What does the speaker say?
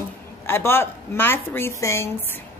I bought my three things.